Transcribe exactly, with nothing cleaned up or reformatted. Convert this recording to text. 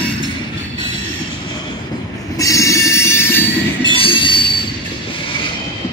(no speech)